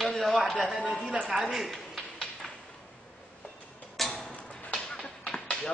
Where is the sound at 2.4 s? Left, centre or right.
Centre.